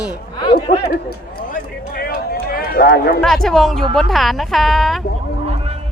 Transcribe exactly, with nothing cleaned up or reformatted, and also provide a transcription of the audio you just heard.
ล่างน้ำ ราชวงศ์อยู่บนฐานนะคะ